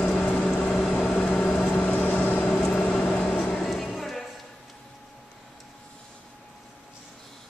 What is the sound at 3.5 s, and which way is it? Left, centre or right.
Music, centre.